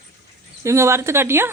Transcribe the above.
இவங்க வரத்துக்காட்டியும்.